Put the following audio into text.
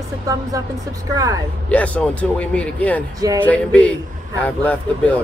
Us a thumbs up and subscribe. Yeah, so until we meet again, J and B have left the building.